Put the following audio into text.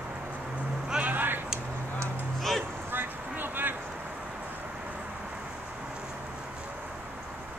Come on, back.